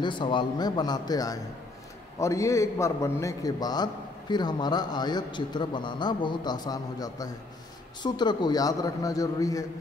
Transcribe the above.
सवाल में बनाते आए हैं। और ये एक बार बनने के बाद फिर हमारा आयत चित्र बनाना बहुत आसान हो जाता है। सूत्र को याद रखना जरूरी है।